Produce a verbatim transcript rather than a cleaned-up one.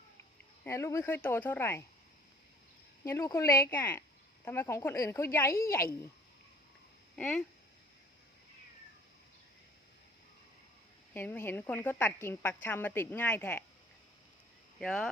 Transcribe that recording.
เนี่ยลูกไม่ค่อยโตเท่าไหร่ เนี่ยลูกเขาเล็กอ่ะทำไมของคนอื่นเขาใหญ่ใหญ่ เอ๊ะ เห็นเห็นคนเขาตัดกิ่งปักชำมาติดง่ายแท้ เดี๋ยว